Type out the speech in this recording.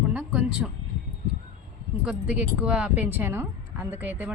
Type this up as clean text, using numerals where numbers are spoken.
కొంచెం ఇంకొద్దిగా ఎక్కువ పెంచాను. అందుకైతే.